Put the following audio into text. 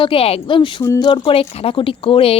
ওকে একদম সুন্দর করে কাটাকুটি করে।